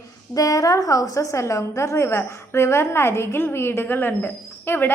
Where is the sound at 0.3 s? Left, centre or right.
Left.